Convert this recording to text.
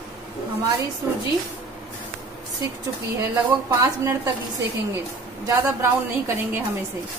हमारी सूजी सिक चुकी है, लगभग 5 मिनट तक ही सेकेंगे, ज़्यादा ब्राउन नहीं करेंगे हम इसे।